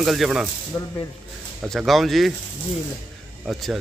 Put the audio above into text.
Uncle जी अपना? दलबीर। अच्छा, गांव जी? झील। अच्छा।